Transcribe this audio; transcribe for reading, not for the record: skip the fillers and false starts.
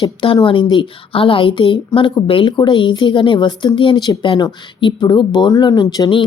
చెప్తాను అనింది. అలా అయితే మనకు బెయిల్ కూడా ఈజీగానే వస్తుంది అని చెప్పాను. ఇప్పుడు బోన్లో నుంచొని.